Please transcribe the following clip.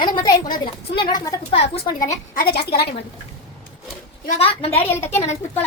ನನಗೆ ಮಾತ್ರ ಏನು ಕೊಡೋದಿಲ್ಲ, ಸುಮ್ಮನೆ ನೋಡಕ್ ಮಾತ್ರ ಕೂತ್ಕೊಂಡಿದ್ದಾನೆ. ಆದ್ರೆ ಜಾಸ್ತಿ ಗಲಾಟೆ ಮಾಡ್ಬಿಟ್ಟು. ಇವಾಗ ನಮ್ಮ ಡ್ಯಾಡಿ ಹೇಳಿದ್ದಕ್ಕೆ ನಾನು ಕುತ್ಕೊಳ್ಳ.